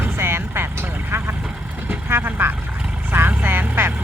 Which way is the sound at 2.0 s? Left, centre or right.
Right.